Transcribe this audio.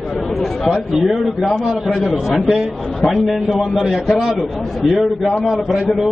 7 గ్రామాల ప్రజలు అంటే 1200 ఎకరాలు 7 గ్రామాల ప్రజలు.